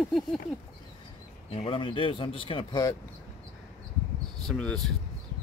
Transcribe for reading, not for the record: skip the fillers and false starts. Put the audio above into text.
And what I'm going to do is I'm just going to put some of this.